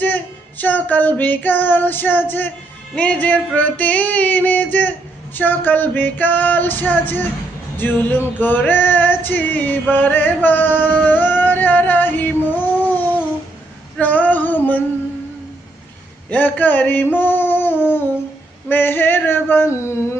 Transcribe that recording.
সকাল বিকাল সাজে, নিজের প্রতি নিজে সকাল বিকাল সাজে, জুলুম করেছি বারে বার। ইয়া রাহিমু রহমান, ইয়া কারিমু মেহেরবান।